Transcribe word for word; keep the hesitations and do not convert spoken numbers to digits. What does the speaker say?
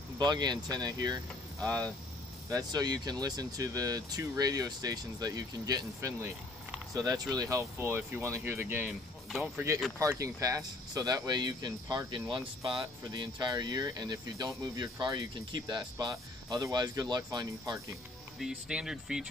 Bug antenna here. Uh, that's so you can listen to the two radio stations that you can get in Findlay. So that's really helpful if you want to hear the game. Don't forget your parking pass, so that way you can park in one spot for the entire year, and if you don't move your car, you can keep that spot. Otherwise, good luck finding parking. The standard feature